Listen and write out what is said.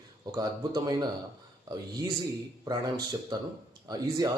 ఒక అద్భుతమైన ఈజీ ప్రాణాయామ్స్ చెప్తాను. ఈజీ.